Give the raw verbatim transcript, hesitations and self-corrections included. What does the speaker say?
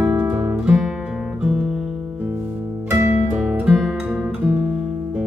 (no speech)